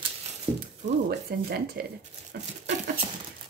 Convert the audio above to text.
Ooh, it's indented.